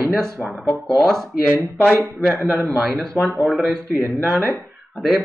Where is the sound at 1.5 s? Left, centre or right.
Right.